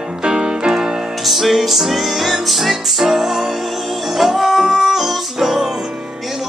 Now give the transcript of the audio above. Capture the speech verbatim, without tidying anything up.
To save sin sick souls, Lord, in